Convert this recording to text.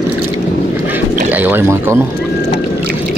DIY mga kaon, no.